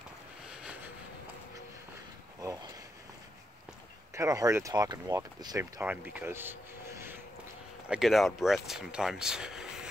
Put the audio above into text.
Well, kind of hard to talk and walk at the same time because I get out of breath sometimes.